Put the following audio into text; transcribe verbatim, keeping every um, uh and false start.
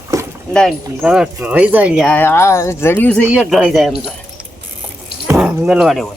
ના, હવે ઢળી જાય લ્યા. આ જડ્યું છે એ ઢળી જાય એમ તો. મેલવાડે હોય.